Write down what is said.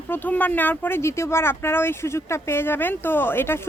প্রথমবার নেওয়ার পরে দ্বিতীয়বার আপনারাও এই সুযোগটা পেয়ে যাবেন। তো এটা।